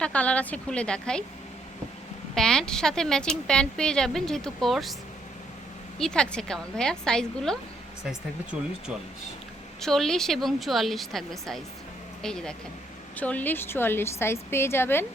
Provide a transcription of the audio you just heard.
Colour আছে, খুলে দেখাই। প্যান্ট সাথে ম্যাচিং প্যান্ট পেয়ে যাবেন, যেহেতু কোর্স। ই থাকছে কেমন ভাইয়া সাইজগুলো? সাইজ থাকবে 40, 44। 40 এবং 44 থাকবে সাইজ। এই যে দেখেন, 40, 44 সাইজ পেয়ে যাবেন।